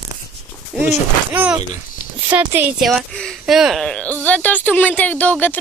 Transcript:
Ну, смотрите, за то, что мы так долго.